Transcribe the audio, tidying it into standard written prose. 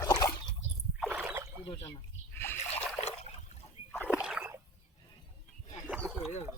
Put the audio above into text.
পুরো চানা। হয়ে যাবে।